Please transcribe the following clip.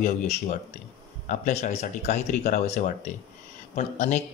यावी अशी वाटते. आपल्या शाळेसाठी काहीतरी करावेसे वाटते, पण अनेक.